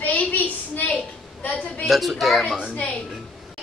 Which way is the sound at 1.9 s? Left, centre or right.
Centre.